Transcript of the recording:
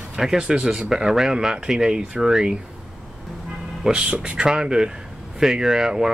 I guess this is around 1983. Was trying to figure out what